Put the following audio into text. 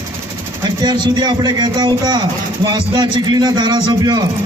અત્યાર સુધી આપણે કહેતા હતા વાંસદા ચીખલીના ધારાસભ્ય.